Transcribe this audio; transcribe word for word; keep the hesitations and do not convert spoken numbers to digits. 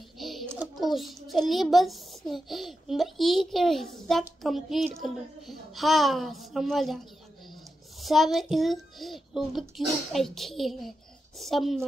और चलिए बस मैं एक हिस्सा कंप्लीट कर लूँ। हाँ समझ आ गया, सब इस रूबिक क्यूब का ही खेल है सब।